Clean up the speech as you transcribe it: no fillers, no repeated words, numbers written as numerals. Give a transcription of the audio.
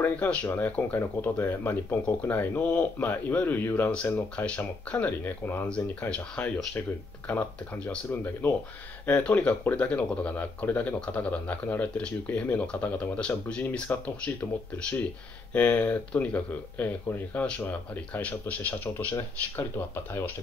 れに関してはね、今回のことで、日本国内の、いわゆる遊覧船の会社もかなりね、この安全に関しては配慮していくかなって感じはするんだけど、とにかくこれだけのことがな、これだけの方々亡くなられてるし、行方不明の方々、私は無事に見つかってほしいと思ってるし、とにかく、これに関してはやっぱり会社として社長としてね、しっかりとやっぱ対応して。